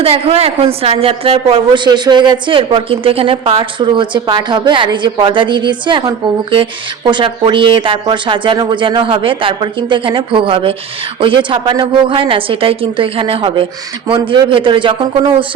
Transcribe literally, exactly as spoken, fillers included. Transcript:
দেখো এখন স্নানযাত্রার পর্ব শেষ হয়ে গেছে, এরপর কিন্তু এখানে পাঠ শুরু হচ্ছে, পাঠ হবে। আর এই যে পর্দা দিয়ে দিচ্ছে, এখন প্রভুকে পোশাক পরিয়ে তারপর সাজানো গোজানো হবে, তারপর কিন্তু এখানে ভোগ হবে। ওই যে ছাপানো ভোগ হয় না, সেটাই কিন্তু এখানে হবে মন্দিরের ভেতরে। যখন কোনো উৎসব।